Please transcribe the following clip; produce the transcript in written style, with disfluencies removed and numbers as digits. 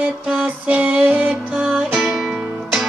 た世界。